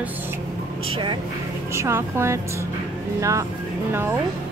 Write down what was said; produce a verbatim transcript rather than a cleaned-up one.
Check. Chocolate. Not, no.